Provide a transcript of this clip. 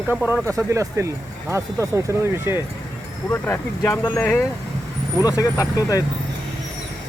बांधकाम परवाना कसा दिला असतील हा सुद्धा संशोधनाचा विषय आहे. पूर्ण ट्रॅफिक जाम झाले आहे, मुलं सगळे ताटकळत आहेत.